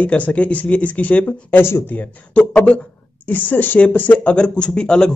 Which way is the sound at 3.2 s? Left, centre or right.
Left.